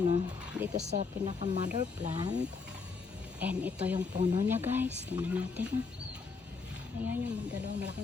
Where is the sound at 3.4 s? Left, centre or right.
Centre.